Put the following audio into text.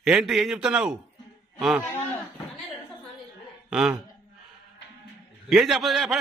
ఏంటి ఏం చెప్తున్నావు? ఏం చెప్పదు.